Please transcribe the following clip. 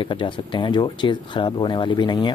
लेकर जा सकते हैं, जो चीज़ ख़राब होने वाली भी नहीं है।